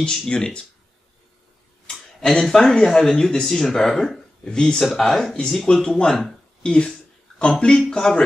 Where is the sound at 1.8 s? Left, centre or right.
Centre.